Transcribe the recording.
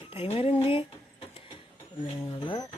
ചേട്ടായിമാരെന്ത്? നിങ്ങൾ.